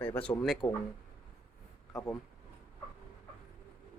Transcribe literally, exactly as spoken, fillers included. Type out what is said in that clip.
ไปผสมในกรง ครับผม